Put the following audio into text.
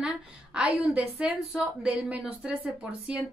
Hay un descenso del menos 13%